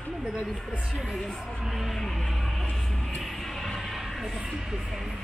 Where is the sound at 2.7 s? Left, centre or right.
Centre.